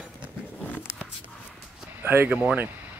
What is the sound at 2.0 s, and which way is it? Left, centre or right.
Speech, right.